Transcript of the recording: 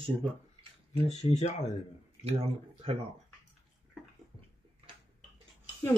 新蒜，那新下来的，那样太辣了。